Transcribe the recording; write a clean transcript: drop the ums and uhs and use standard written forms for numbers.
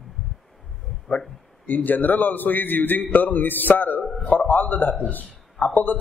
But in general also he is using term nissara for all the dhatus. Apagata.